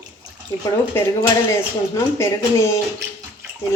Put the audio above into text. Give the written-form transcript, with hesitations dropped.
ఇప్పుడు పెరుగు వడలు వేసుకుంటున్నాం. పెరుగుని.